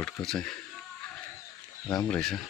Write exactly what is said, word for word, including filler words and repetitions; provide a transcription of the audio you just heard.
रोडको चाहिँ राम्रो रहेछ।